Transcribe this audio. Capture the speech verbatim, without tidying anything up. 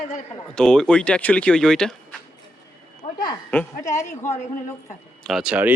তো ওই- ওইটা অ্যাকচুয়ালি কি ওই ওইটা ওইটা ওইটা এরই ঘর, এখানে লোক থাকে। আচ্ছা, আর।